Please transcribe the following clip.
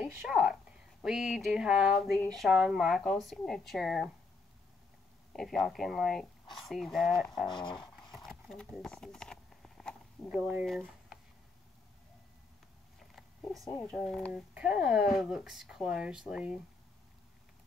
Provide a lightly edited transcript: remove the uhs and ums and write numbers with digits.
Shocked. We do have the Shawn Michaels signature. If y'all can like see that. I don't think this is glare. You see each other kind of looks closely.